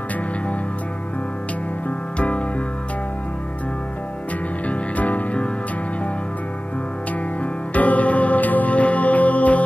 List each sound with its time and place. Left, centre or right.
2.1 s music: left
4.6 s music: left
7.7 s music: left